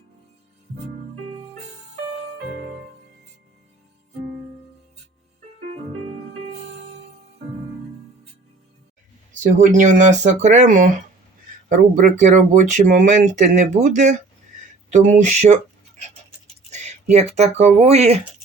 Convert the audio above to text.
Сьогодні у нас окремо рубрики "Робочі моменти" не буде, тому що як такової.